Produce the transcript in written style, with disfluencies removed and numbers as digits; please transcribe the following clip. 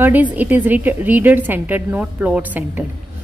Third is it is reader centered, not plot centered.